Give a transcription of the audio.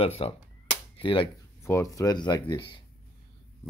See, like for threads like this.